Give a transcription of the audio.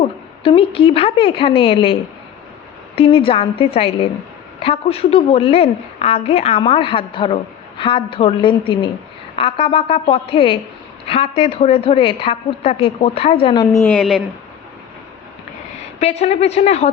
তুমি কিভাবে এখানে এলে? তিনি জানতে চাইলেন। ঠাকুর শুধু বললেন, আগে আমার হাত ধরো। হাত ধরলেন তিনি। আঁকাবাঁকা পথে হাতে ধরে ধরে ঠাকুর তাকে কোথায় যেন নিয়ে এলেন। পেছনে পেছনে।